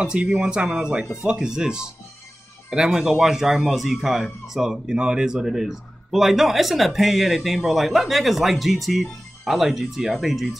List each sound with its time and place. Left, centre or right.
0.0 s speech: centre